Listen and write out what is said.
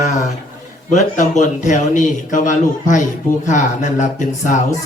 เบิดตำบลแถวนี้ก็ว่าลูกไผ่ผู้ข้านั่นละเป็นสาว